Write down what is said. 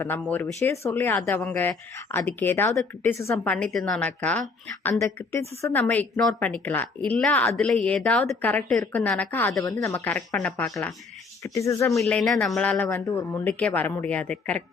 நம்ம ஒரு விஷயம் சொல்லி அதை அவங்க அதுக்கு ஏதாவது கிரிட்டிசிசம் பண்ணிட்டு இருந்தானாக்கா அந்த கிரிட்டிசிசம் நம்ம இக்னோர் பண்ணிக்கலாம். இல்லை அதில் ஏதாவது கரெக்ட் இருக்குன்னாக்கா அதை வந்து நம்ம கரெக்ட் பண்ண பார்க்கலாம். கிரிட்டிசிசம் இல்லைன்னா நம்மளால் வந்து ஒரு முன்னுக்கே வர முடியாது. கரெக்ட்.